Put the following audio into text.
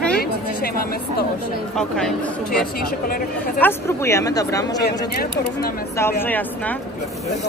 Dzisiaj mamy 108. Okej, super. Czy jaśniejszy kolorek pokazać? A spróbujemy, dobra, może nie? Porównamy sobie. Dobrze, jasne.